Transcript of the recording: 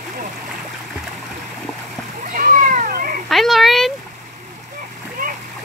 Hi, Lauren.